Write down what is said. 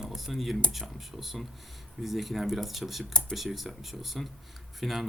Olsun? 23 almış olsun. Bizdekinden biraz çalışıp 45'e yükseltmiş olsun. Final.